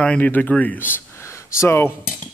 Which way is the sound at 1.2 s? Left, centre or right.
Left.